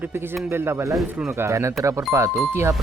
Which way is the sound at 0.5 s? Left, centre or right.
Right.